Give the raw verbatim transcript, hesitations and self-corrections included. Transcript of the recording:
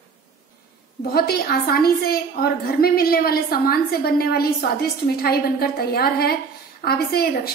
बहुत ही आसानी से और घर में मिलने वाले सामान से बनने वाली स्वादिष्ट मिठाई बनकर तैयार है। आप इसे रक्षा।